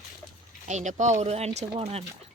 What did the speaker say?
അതിന്റെ പവറ് കാണിച്ച് പോണ.